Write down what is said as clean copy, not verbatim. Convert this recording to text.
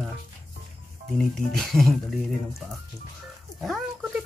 Dinididi yung daliri ng paa ko. Ah, kutit.